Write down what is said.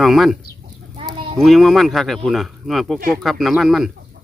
น้องมัน หนูยังมามันคักแต่พุ่นน่ะน้อยปกๆครับน้ำมันมัน